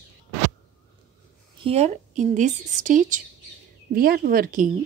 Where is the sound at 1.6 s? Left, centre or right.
Right.